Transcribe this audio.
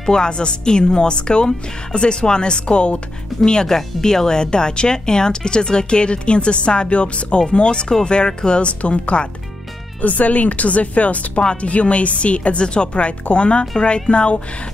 Plazas in Moscow. This one is called Mega Belaya Dacha and it is located in the suburbs of Moscow, very close to MKAD. The link to the first part you may see at the top right corner right now.